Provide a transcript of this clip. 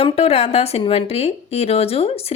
Welcome to Radha's inventory. ఈరోజు శ్రీ